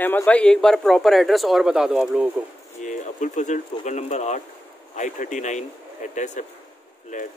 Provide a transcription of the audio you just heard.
अहमद भाई एक बार proper address और बता दो आप लोगों को। ये अबुल फजल token number 8 I-39 address है, फ्लैट।